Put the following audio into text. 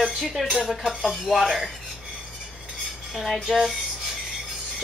2/3 of a cup of water. And I just